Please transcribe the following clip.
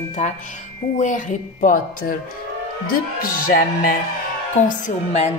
O Harry Potter de pijama com seu manto.